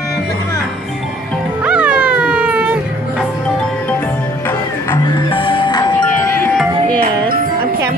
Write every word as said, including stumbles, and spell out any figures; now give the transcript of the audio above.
Hi. Yes, I'm Cam.